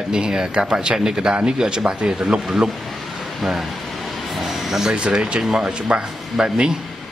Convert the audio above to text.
នេះការបរិច្ឆេទនៃកដានេះគឺអត់ច្បាស់ទេរលុបរលុបបាទដើម្បីសេរីចេញមកឲ្យច្បាស់បែបនេះ។